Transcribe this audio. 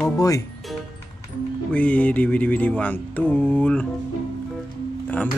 Boy. Widih, widih, widih, mantul. Kita ambil.